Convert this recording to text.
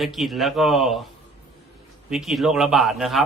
ฐกิจแล้วก็ วิกฤตโรคระบาดนะครับ